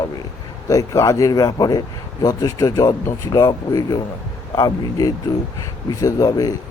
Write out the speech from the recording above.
হবে। তাই কাজের ব্যাপারে যথেষ্ট যত্নশীল হওয়া প্রয়োজন। আপনি যেহেতু বিশেষভাবে।